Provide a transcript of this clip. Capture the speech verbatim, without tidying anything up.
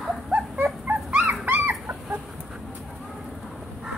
(no speech)